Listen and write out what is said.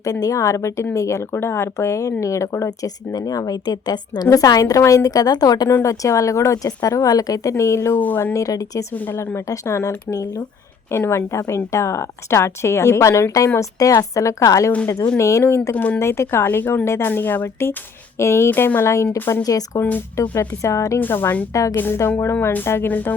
అయిపోయింది. ఆరబెట్టిన మిరియాలు కూడా ఆరిపోయాయి, నీడ కూడా వచ్చేసిందని అవైతే ఎత్తేస్తున్నాను. ఇంకా సాయంత్రం అయింది కదా, తోట నుండి వచ్చే వాళ్ళు కూడా వచ్చేస్తారు. వాళ్ళకైతే నీళ్ళు అన్నీ రెడీ చేసి ఉండాలన్నమాట. స్నానాలకి నీళ్ళు, నేను వంట పెంట స్టార్ట్ చేయాలి. ఈ పనుల టైం వస్తే అస్సలు ఖాళీ ఉండదు. నేను ఇంతకు ముందు అయితే ఖాళీగా ఉండేదాన్ని కాబట్టి ఎనీ టైం అలా ఇంటి పని చేసుకుంటూ ప్రతిసారి ఇంకా వంట గిన్నెలు తోముకోవడం, వంట గిన్నెలు.